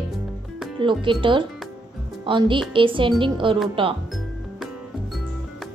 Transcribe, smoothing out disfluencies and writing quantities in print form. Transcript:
Locator on the ascending aorta.